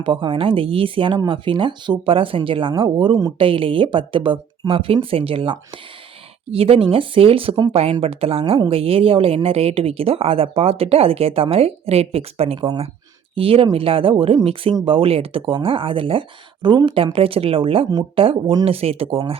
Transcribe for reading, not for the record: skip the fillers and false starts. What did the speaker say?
போக வேணாம். இந்த ஈஸியான மஃபினை சூப்பராக செஞ்சிடலாங்க. ஒரு முட்டையிலேயே 10 மஃபின் செஞ்சிடலாம். இதை நீங்கள் சேல்ஸுக்கும் பயன்படுத்தலாங்க. உங்கள் ஏரியாவில் என்ன ரேட்டு விற்கிதோ அதை பார்த்துட்டு அதுக்கேற்ற மாதிரி ரேட் ஃபிக்ஸ் பண்ணிக்கோங்க. ஈரம் இல்லாத ஒரு மிக்சிங் பவுல் எடுத்துக்கோங்க. அதில் ரூம் டெம்பரேச்சரில் உள்ள முட்டை 1 சேர்த்துக்கோங்க.